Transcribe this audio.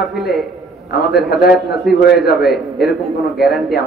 মাহফিলে আমাদের হেদায়েত নসিব হয়ে যাবে এরকম কোন গ্যারান্টি।